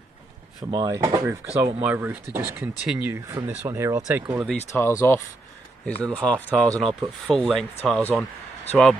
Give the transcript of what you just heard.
for my roof, because I want my roof to just continue from this one here. I'll take all of these tiles off, these little half tiles, and I'll put full length tiles on. So I'll